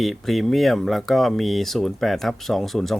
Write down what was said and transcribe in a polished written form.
พรีเมียมแล้วก็มี 08/20